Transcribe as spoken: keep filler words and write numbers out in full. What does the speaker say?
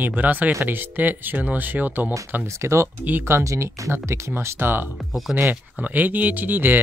ぶら下げたりして収納しようと思ったんですけど、いい感じになってきました。僕ね、あのエーディーエイチディーで。